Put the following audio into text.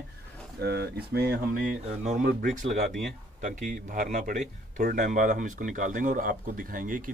इसमें हमने normal BRICS लगा दिए हैं ताकि बाहर ना पड़े। थोड़े टाइम बाद हम इसको निकाल देंगे और आपको दिखाएंगे कि।